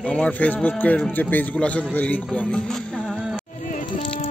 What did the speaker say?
আমার ফেসবুকের যে পেজগুলো আছে তাতে লিখবো আমি।